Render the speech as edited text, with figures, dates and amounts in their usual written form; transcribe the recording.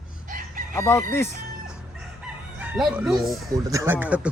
About this. Like this. Loko na talaga to.